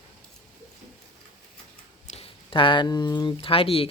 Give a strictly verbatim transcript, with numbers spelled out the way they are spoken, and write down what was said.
ทานขายดี.